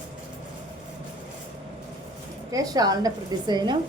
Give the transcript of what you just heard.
Okay, ഷാളിന്റെ ഡിസൈനും.